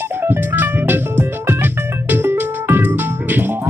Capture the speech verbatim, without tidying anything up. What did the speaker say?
(no speech)